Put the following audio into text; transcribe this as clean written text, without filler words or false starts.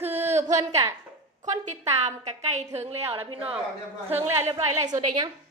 คือเพิ่นกะคนติดตามกะใกล้ถึงแล้วแล้วพี่น้อง ถึงแล้วเรียบร้อยไลฟ์สดได้ยัง